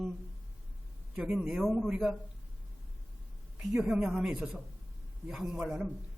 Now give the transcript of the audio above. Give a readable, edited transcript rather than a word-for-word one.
내용을 우리가 비교 형량함에 있어서 이 한국말로 하면.